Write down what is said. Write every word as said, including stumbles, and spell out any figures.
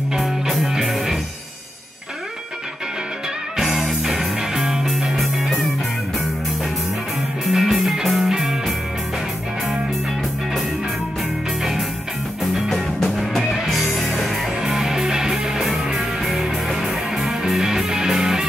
(no speech)